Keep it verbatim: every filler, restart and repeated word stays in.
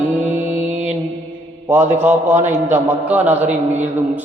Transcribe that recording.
பாதுகாப்பான இந்த மக்கா நகரின் மீதும்.